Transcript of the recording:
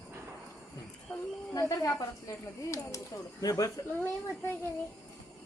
नंतर घ्या परत प्लेटमध्ये थोडं. नाही बस. मम्मी.